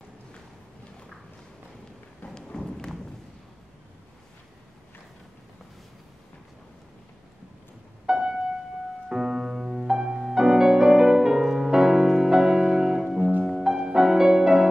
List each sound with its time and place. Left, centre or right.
2.2 s thump: centre
8.1 s music: centre